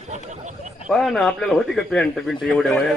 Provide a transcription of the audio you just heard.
पहा ना, आपल्याला होती का पॅन्ट बिंट एवढ्या वयात?